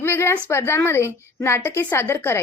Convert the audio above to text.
वेगवेगळ्या स्पर्धांमध्ये नाटके सादर करायचे.